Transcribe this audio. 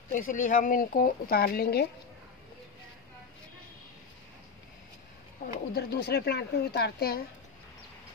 तो इसलिए हम इनको उतार लेंगे और उधर दूसरे प्लांट में उतारते हैं।